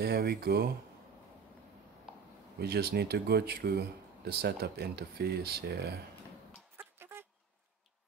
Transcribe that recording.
Here we go. We just need to go through the setup interface here.